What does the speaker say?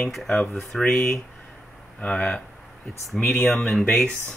Of the three, it's medium in bass.